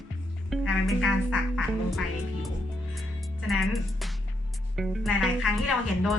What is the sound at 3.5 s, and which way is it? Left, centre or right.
Speech, centre.